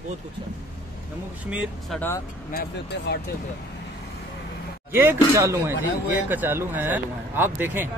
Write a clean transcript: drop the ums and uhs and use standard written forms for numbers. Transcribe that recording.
बहुत कुछ है। जम्मू कश्मीर साडा मैप के उत्ते, हार्ट के उत्ते। ये कचालू है जी, ये कचालू हैं। आप देखें।